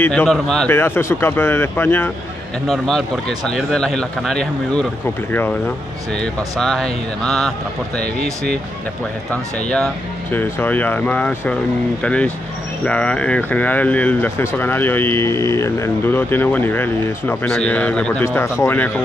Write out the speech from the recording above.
Es normal. Pedazos subcampeones de España. Es normal porque salir de las Islas Canarias es muy duro. Es complicado, ¿verdad? Sí, pasajes y demás, transporte de bici, después estancia allá. Sí, eso, y además tenéis en general el descenso canario y el enduro tiene buen nivel y es una pena que deportistas jóvenes como